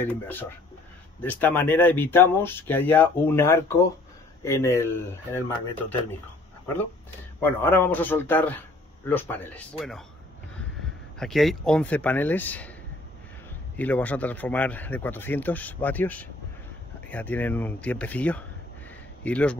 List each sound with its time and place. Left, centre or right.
0.0 s speech: centre
7.3 s speech: centre
11.1 s speech: centre
13.7 s speech: centre